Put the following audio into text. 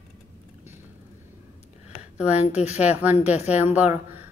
27 December.